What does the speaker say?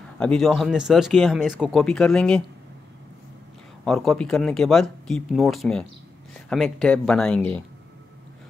अभी जो हमने सर्च किया हम इसको कॉपी कर लेंगे और कॉपी करने के बाद कीप नोट्स में हम एक टैब बनाएंगे।